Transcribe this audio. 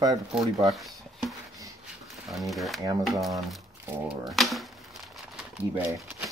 To 40 bucks on either Amazon or eBay.